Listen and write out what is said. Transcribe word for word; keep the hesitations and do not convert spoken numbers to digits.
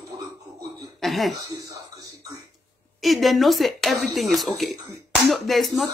Uh-huh. If they know say everything is okay. No, there is not.